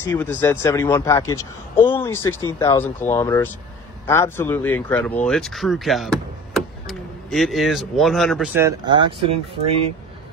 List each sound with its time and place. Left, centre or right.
0.0 s speech: centre
8.5 s speech: centre